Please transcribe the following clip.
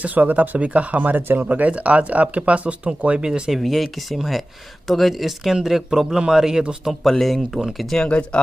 स्वागत आप सभी का हमारे चैनल पर। गाइज आज आपके पास दोस्तों कोई भी जैसे VI की सिम है तो गाइज इसके अंदर एक प्रॉब्लम आ रही है दोस्तों प्लेइंग टोन की। जी हाँ गाइज,